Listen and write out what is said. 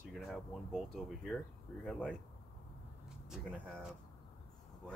So you're going to have one bolt over here for your headlight. You're going to have, I'll go